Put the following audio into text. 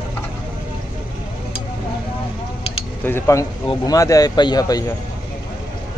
तो इसे पंख वो घुमा दे पहिया पहिया।